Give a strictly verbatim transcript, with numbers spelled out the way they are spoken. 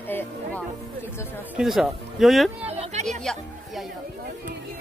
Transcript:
え、まあ緊張します。緊張した。余裕？いやいやいや。